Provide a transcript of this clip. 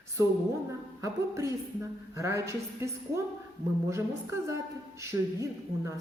Солона або прісна. Граючись з піском, ми можемо сказати, що він у нас.